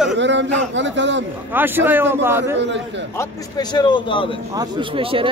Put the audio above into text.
Ömer amcam kalite adam. Kaç liraya oldu abi? Böyle işte. 65'er oldu abi. 65'e.